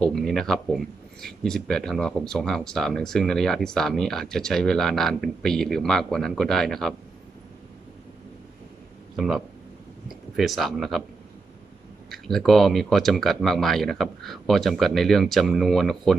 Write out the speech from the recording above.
คมนี้นะครับผม 28 ธันวาคม 2563 ซึ่งในระยะที่ 3 นี้อาจจะใช้เวลานานเป็นปีหรือมากกว่านั้นก็ได้นะครับ สำหรับ เฟส 3 นะครับ แล้วก็มีข้อจำกัดมากมายอยู่นะครับ ข้อจำกัดในเรื่องจำนวนคน